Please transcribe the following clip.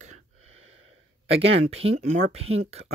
Again, pink, more pink.